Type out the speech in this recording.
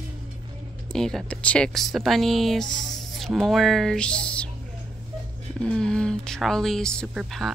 You got the chicks, the bunnies, s'mores, trolleys, super